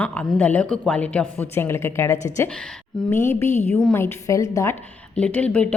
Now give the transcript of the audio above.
அந்த அளவுக்கு quality of foods எங்களுக்கு கிடச்சிச்சு. Maybe you might felt that little bit.